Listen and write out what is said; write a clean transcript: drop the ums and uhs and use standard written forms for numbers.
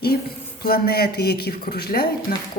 І планети, які кружляють навколо.